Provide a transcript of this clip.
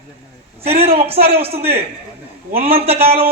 శరీరం ఒకసారి వస్తుంది. ఉన్నంత కాలం.